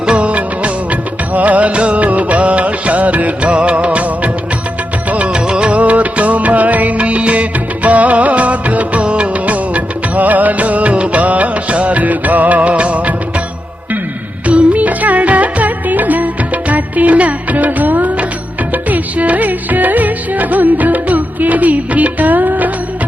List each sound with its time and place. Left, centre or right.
0.0 s music of bollywood: right
0.3 s music of bollywood: right
1.3 s music: right
1.7 s music: right
5.3 s music: right
5.7 s music: right
9.0 s music of bollywood: right
9.5 s music: right
10.9 s music: right
11.2 s music: right
14.4 s music of bollywood: right